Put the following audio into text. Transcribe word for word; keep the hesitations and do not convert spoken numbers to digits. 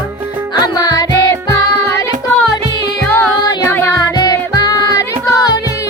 আমারে পার করিও, আমারে পার করিও।